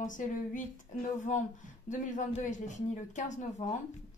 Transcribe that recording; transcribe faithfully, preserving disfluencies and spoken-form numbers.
C'est le huit novembre deux mille vingt-deux et je l'ai fini le quinze novembre.